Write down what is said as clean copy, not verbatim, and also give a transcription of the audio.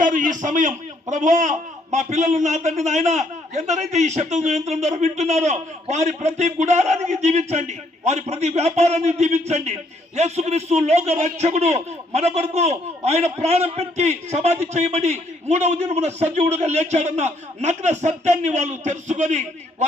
ఈ సమయం ప్రభువా, మా పిల్లలు నా తండ్రి నాయన ఎందరైతే ఈ శబ్దం యంత్రం ద్వారా వింటున్నారో వారి ప్రతి గుడారానికి దీవించండి, వారి ప్రతి వ్యాపారాన్ని దీవించండి. యేసుక్రీస్తు లోక రక్షకుడు మన కొరకు ఆయన ప్రాణం పెట్టి సమాధి చేయబడి మూడవ దినమున సజీవుడుగా లేచాడన్న నగ్న సత్యాన్ని వాళ్ళు తెలుసుకొని.